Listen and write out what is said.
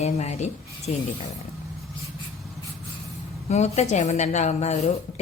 ഇതേമാതിരി ചീന്തി കളയണം. മൂത്ത ചേമ്പന്തണ്ടാകുമ്പോൾ ഒരു